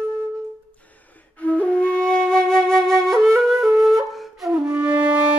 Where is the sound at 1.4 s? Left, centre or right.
Left; by 4.5 s centre.